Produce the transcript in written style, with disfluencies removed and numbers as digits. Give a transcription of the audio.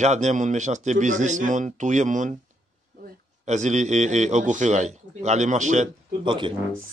Jaden moun, mechanste, biznis moun, touye moun. Èzili e Ogou Feray. Rale manchèt. Ok.